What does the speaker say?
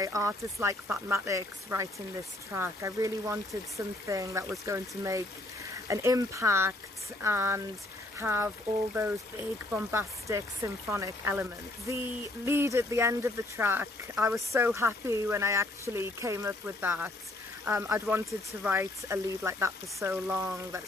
Artists like Phatmatic's writing this track, I really wanted something that was going to make an impact and have all those big bombastic symphonic elements. The lead at the end of the track, I was so happy when I actually came up with that. I'd wanted to write a lead like that for so long that